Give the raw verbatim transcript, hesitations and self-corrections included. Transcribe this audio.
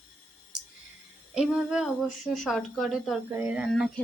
এইভাবে অবশ্য শর্টকাটে তরকারি রান্না।